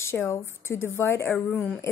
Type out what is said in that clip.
Shelf to divide a room.